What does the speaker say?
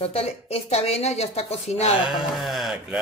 Total, esta avena ya está cocinada. Ah, claro.